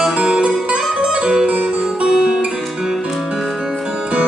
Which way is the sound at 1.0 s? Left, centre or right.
Right.